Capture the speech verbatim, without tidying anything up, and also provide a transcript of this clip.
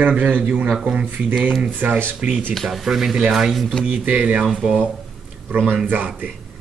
Bisogno di una confidenza esplicita, probabilmente le ha intuite, le ha un po' romanzate.